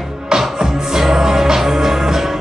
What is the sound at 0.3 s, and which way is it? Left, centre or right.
Music, centre.